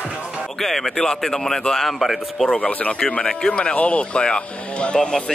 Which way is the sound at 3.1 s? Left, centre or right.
Left.